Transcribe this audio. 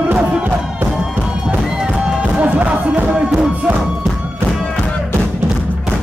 Rotterdam. Ons laatste nummer, ik doe het zo.